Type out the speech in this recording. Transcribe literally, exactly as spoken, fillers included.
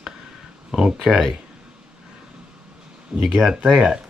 Okay, you got that.